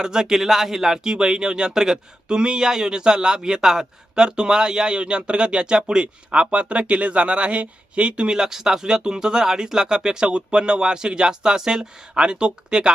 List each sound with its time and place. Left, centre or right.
0.0 s speech: centre